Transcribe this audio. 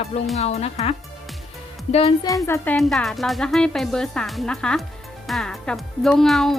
กับลงเงานะคะ เดินเส้น standard เราจะให้ไปเบอร์3นะคะ กับลงเงา